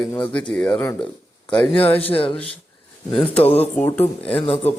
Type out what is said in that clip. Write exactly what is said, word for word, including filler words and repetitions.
കാര്യങ്ങളൊക്കെ ചെയ്യാറുണ്ട്. കഴിഞ്ഞ ആഴ്ച തുക കൂട്ടും എന്നൊക്കെ.